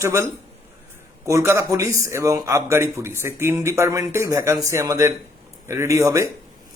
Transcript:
Kolkata police এবং আবগারি police, এই তিন ডিপার্টমেন্টেই ভ্যাকান্সি আমাদের রেডি হবে।